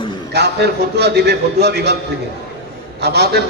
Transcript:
কাফের ফতুয়া দিবে ফতুয়া বিভাগ থেকে। আমাদের।